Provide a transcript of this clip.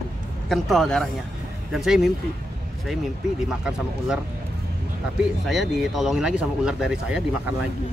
Kental darahnya. Dan saya mimpi dimakan sama ular. Tapi saya ditolongin lagi sama ular dari saya, dimakan lagi.